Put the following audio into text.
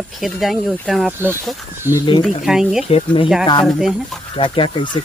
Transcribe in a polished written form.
खेत जाएंगे उस टाइम आप लोग को दिखाएंगे खेत में ही काम क्या करते हैं, क्या क्या कैसे।